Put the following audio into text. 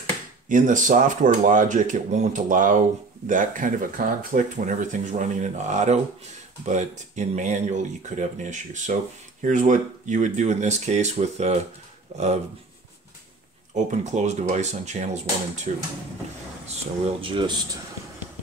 In the software logic, it won't allow that kind of a conflict when everything's running in auto, but in manual, you could have an issue. So here's what you would do in this case with a open-close device on channels 1 and 2. So we'll just